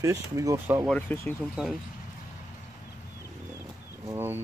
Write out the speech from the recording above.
Fish, we go saltwater fishing sometimes. Yeah.